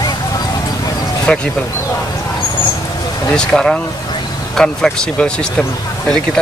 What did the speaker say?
Fleksibel. Jadi sekarang kan fleksibel sistem. Jadi kita